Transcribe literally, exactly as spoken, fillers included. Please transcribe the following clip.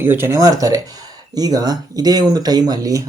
ಯೋಚನೆ ಮಾಡ್ತಾರೆ. ಈಗ ಇದೇ ಒಂದು ಟೈಮಲ್ಲಿ.